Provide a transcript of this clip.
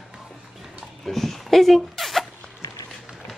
Lizzie.